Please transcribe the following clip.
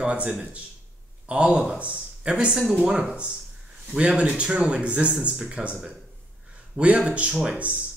God's image. All of us. Every single one of us. We have an eternal existence because of it. We have a choice.